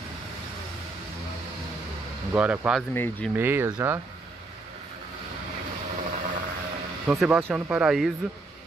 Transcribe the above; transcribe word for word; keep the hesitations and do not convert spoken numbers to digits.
Agora quase meio dia e meia já. São Sebastião do Paraíso.